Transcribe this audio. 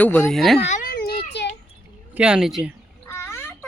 એવું બધું છે ને? નીચે. ક્યાં નીચે?